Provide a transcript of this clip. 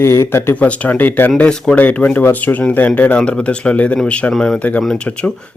31 అంటే ఈ 10 డేస్ కూడా ఎటువంటి వర్ష సూచన అయితే ఎంటైర్ ఆంధ్రప్రదేశ్లో లేదని విషయాన్ని మనం అయితే గమనించవచ్చు.